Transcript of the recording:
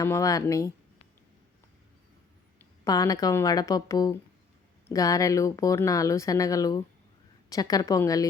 అమ్మవారిని. పానకం, వడపప్పు, గారెలు, పూర్ణాలు, శనగలు, చక్కెర పొంగలి.